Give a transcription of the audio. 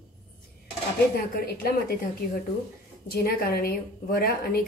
આપણે ઢાંકણ એટલા માટે ઢાંક્યું હતું જેના કારણે વડા અને